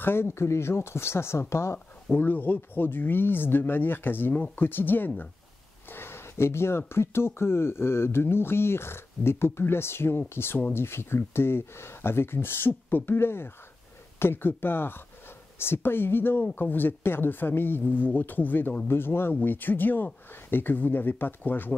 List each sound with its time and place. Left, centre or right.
0.0 s speech: left
2.0 s speech: left
5.9 s a sound: left
6.9 s speech: left